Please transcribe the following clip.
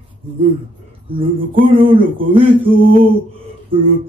La cara, la cabeza.